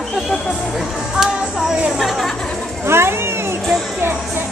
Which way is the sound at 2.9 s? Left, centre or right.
Right.